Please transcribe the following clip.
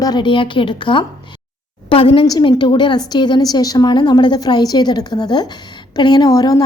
റെഡിയാക്കി എടുക്കാം. 15 മിനിറ്റ് കൂടി റെസ്റ്റ് ചെയ്തതിന് ശേഷമാണ് നമ്മളിത് ഫ്രൈ ചെയ്തെടുക്കുന്നത്. അപ്പോൾ ഇങ്ങനെ.